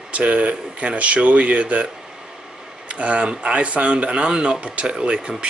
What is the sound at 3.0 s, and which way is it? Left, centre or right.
Speech, right.